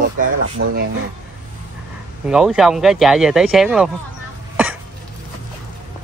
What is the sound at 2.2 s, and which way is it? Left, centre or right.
Speech, centre.